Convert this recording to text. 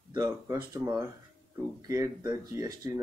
the customer to get the GST.